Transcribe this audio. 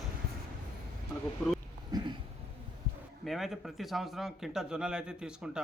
మనకు పురుగు. మేమైతే ప్రతి సంవత్సరం కింటా జొన్నలు అయితే తీసుకుంటాం.